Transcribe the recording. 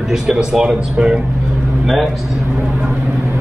Just get a slotted spoon. Next.